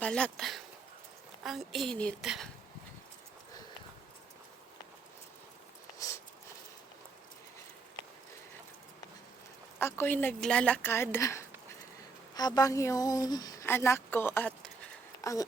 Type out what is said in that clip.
Balat. Ang init. Ako'y naglalakad habang yung anak ko at ang